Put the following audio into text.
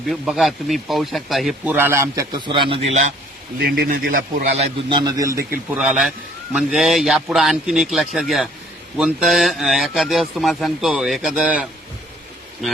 बघा, तुम्ही पाहू शकता, हे पूर आला आमच्या कसुरा नदीला, लेंडी नदीला पूर आलाय, दुधना नदीला देखील पूर आलाय. म्हणजे यापुढे आणखीन एक लक्षात घ्या, कोणतं एखाद्या तुम्हाला सांगतो, एखादं.